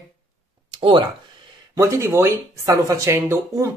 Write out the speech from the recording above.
Ora, molti di voi stanno facendo un